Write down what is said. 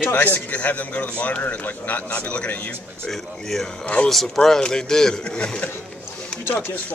Nice to have them go to the monitor and like not be looking at you. Yeah, I was surprised they did it. You talked yesterday.